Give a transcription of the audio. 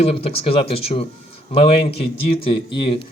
Хотіли б так сказати, що маленькі діти і